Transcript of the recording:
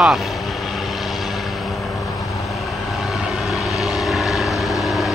Off.